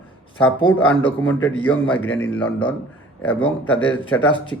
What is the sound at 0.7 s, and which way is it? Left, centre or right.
Speech, centre.